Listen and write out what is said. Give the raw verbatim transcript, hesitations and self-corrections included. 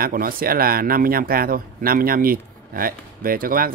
Của nó sẽ là năm mươi lăm k thôi, năm mươi lăm nghìn. Đấy, về cho các bác.